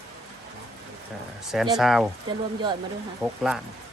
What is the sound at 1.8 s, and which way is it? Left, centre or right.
Speech, centre.